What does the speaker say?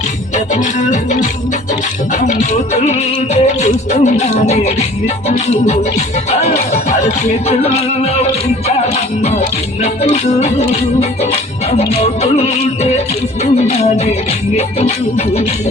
చిన్నప్పుడు అమ్మవుతుంటే చూస్తున్నానే నిన్నిప్పుడు, అరచేతుల్లో పెంచామమ్మ చిన్నప్పుడు, అమ్మవుతుంటే చూస్తున్నానే నిన్నిప్పుడు.